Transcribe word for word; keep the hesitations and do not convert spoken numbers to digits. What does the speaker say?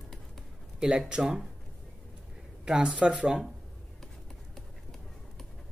Electron transfer from.